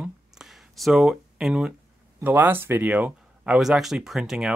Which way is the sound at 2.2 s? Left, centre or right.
Right.